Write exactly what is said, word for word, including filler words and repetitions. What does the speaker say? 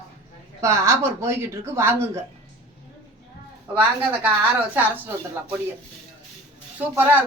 இப்போ ஆஃபர் போய்கிட்டு இருக்கு, வாங்குங்க. வாங்க, அதை கா- ஆற வச்சு அரைச்சிட்டு வந்துடலாம் பொடியை. சூப்பராக.